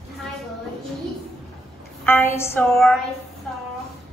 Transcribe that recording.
Tiger is. I saw. I saw.